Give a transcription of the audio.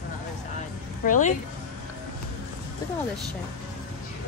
On the other side. Really? Look at all this shit.